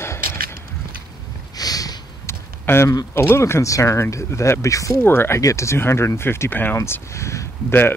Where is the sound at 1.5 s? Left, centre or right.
Left.